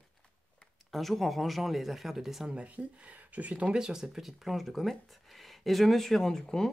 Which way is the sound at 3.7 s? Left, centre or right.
Centre.